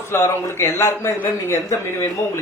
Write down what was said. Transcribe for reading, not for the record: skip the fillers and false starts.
வரவங்களுக்கு எல்லாருக்குமே இது மாதிரி நீங்க எந்த மீன் வேணுமோ உங்களுக்கு.